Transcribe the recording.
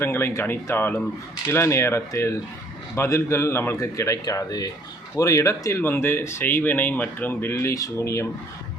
கணித்தாலும் சில நேரத்தில் பதில்கள் நம்மளுக்கு கிடைக்காது. ஒரு இடத்தில் வந்து செய்வினை மற்றும் பில்லி சூனியம்.